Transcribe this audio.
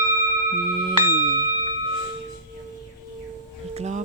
นี่ อีกรอบ